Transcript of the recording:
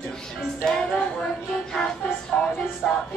Instead of working half as hard and stopping.